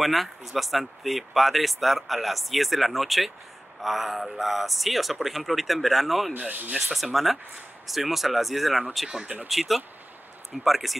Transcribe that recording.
Buena, es bastante padre estar a las 10 de la noche. Sí, o sea, por ejemplo, ahorita en verano, en esta semana, estuvimos a las 10 de la noche con Tenochito, un parquecito.